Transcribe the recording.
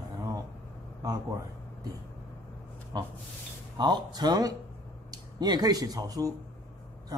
然后拉过来点，好，成，你也可以写草书。